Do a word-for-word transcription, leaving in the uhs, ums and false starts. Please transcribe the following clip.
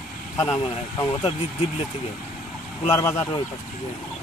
থানা মনে হয় সম্ভবত, দিবলে থেকে, কুলার বাজারের ওই পাশ থেকে।